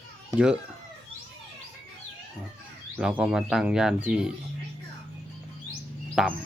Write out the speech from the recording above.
เยอะ เราก็มาตั้งย่านที่ ต่ำ